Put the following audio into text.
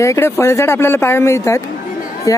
इकडे फळझाड आपल्याला पाहायला मिळतात. या.